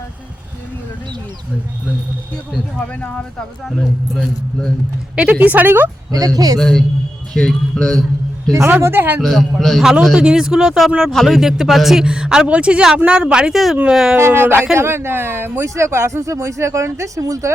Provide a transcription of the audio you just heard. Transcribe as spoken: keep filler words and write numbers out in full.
আছে, আমি ওটাই নিয়েছি। কিরকম কি হবে না হবে তবে তো আমি। এটা কি শাড়ি গো? এটা খেস। খেসের মধ্যে হ্যান্ড ব্লক করা। ভালো তো জিনিসগুলো তো আপনার ভালোই দেখতে পাচ্ছি। আর বলছি যে আপনার বাড়িতে উম, হ্যাঁ হ্যাঁ, বাড়িতে রাখেন? আমার মহিষিলা, আসানসোল মহিষিলা কলোনিতে শিমুলতলা।